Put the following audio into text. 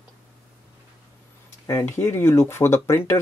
And here you look for the printer.